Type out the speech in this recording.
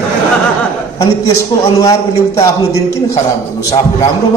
अनि त्यसको अनुहारको निम्ति आफ्नो दिन किन खराब गर्नुहोस्? आफू राम्रो।